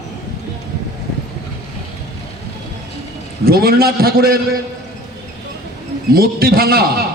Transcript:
রবীন্দ্রনাথ ঠাকুরের মূর্তি ভাঙা।